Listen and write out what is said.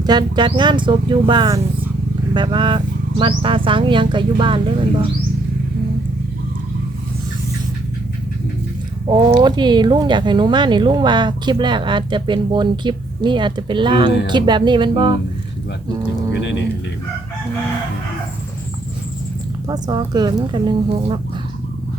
จัดงานศพอยู่บ้าน แบบว่ามัดตาสังอิหยังก็อยู่บ้านเลยแม่นบ่ โอ้ที่ลุงอยากให้หนูมานี่ลุงว่าคลิปแรกอาจจะเป็นบนคลิปนี้อาจจะเป็นล่างคิดแบบนี้แม่นบ่ คิดว่ามันสิอยู่ในนี่เลข พศเกิดมันก็16เนาะ